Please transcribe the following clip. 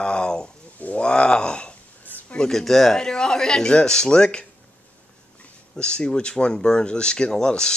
Wow. Wow. Look at that. Is that slick? Let's see which one burns. It's getting a lot of